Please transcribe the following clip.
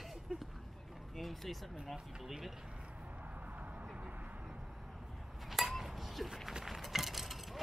You say something enough, you believe it?